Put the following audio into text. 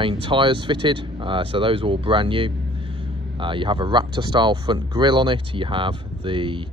Tyres fitted, so those are all brand new. You have a Raptor style front grille on it. You have the